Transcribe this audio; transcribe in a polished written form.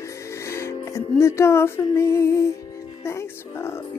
And the door for me. Thanks for.